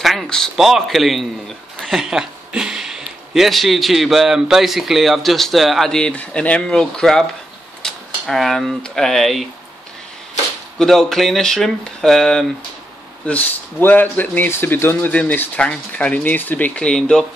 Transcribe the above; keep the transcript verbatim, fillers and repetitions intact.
Tank sparkling. Yes, YouTube, um, basically I've just uh, added an emerald crab and a good old cleaner shrimp. Um, there's work that needs to be done within this tank and it needs to be cleaned up.